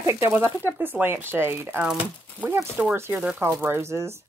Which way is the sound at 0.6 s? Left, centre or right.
Right.